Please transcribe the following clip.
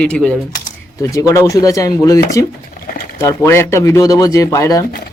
ঠিক হয়ে যাবে। তো যে কটা ওষুধ আছে আমি বলে দিচ্ছি, তারপরে একটা ভিডিও দেবো যে পায়রা।